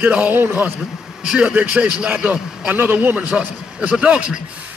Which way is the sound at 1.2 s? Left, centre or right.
Centre.